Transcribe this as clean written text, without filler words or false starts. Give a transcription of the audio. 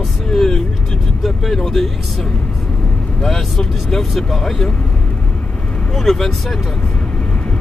Une multitude d'appels en DX. Bah, sur le 19 c'est pareil, hein. Ou le 27.